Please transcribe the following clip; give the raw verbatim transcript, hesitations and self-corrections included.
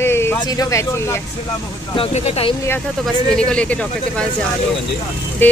Chino बैठी हुई है। डॉक्टर का टाइम लिया था तो बस मिनी को लेके डॉक्टर के पास जा रही हूँ।